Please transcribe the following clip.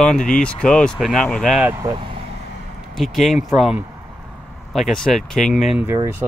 On to the East Coast, but not with that. But he came from, like I said, Kingman, various